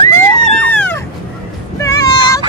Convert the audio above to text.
Meu